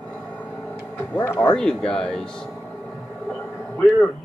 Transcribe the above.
Where are you guys? Where?